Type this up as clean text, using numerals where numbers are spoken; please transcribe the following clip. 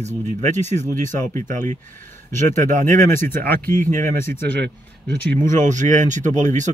Ľudí. 2000 ľudí sa opýtali, že teda nevieme síce akých, nevieme síce, že či mužov, žien, či to boli.